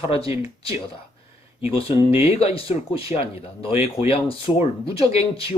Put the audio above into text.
사라질지어다. 이곳은 네가 있을 곳이 아니다. 너의 고향 스올 무저갱.